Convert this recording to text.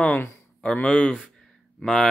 Or move my